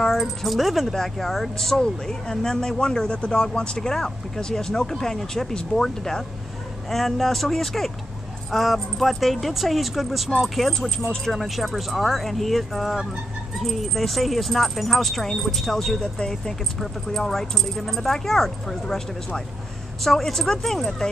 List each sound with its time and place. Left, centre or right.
0.0 s speech: centre
16.0 s speech: centre